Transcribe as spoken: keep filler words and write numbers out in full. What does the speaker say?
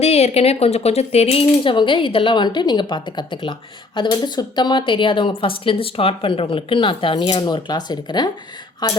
ஏற்கனவே கொஞ்சம் கொஞ்சம் தெரிஞ்சவங்க இதெல்லாம் வந்துட்டு நீங்கள் பார்த்து கற்றுக்கலாம். அது வந்து சுத்தமாக தெரியாதவங்க, ஃபஸ்ட்லேருந்து ஸ்டார்ட் பண்ணுறவங்களுக்கு நான் தனியாக இன்னொரு கிளாஸ் எடுக்கிறேன். அதை.